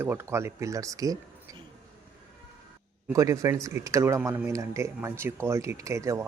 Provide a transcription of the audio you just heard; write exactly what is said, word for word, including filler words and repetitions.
కొట్టుకోవాలి పిల్లర్స్కి. ఇంకోటి ఫ్రెండ్స్, ఇటుకలు కూడా మనం ఏంటంటే మంచి క్వాలిటీ ఇటుక అయితే.